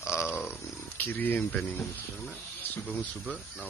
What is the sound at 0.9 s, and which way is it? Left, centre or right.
Speech, left.